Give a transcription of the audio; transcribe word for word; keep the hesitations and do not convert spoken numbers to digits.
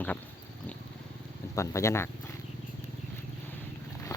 ครับนี่เป็นปั่นพญานาค